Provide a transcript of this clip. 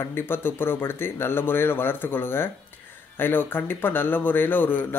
கண்டிப்பாக துப்புரவுப்படுத்தி நல்ல முறையில் வளர்த்துக்கொள்ளுங்க. அதில் கண்டிப்பாக நல்ல முறையில் ஒரு